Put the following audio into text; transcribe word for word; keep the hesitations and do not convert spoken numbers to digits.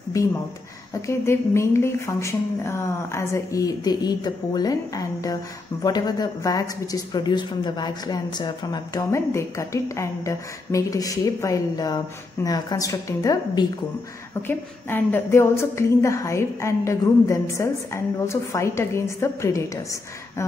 Bee mouth. Okay, they mainly function uh, as a eat, they eat the pollen and uh, whatever the wax which is produced from the wax glands uh, from abdomen, they cut it and uh, make it a shape while uh, uh, constructing the bee comb. Okay, and they also clean the hive and uh, groom themselves and also fight against the predators. Uh,